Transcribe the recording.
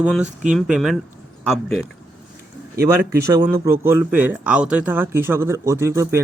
বন্ধু scheme payment update. এবার কৃষক বন্ধু প্রকল্পের আওতায় থাকা কৃষকদের অতিরিক্ত।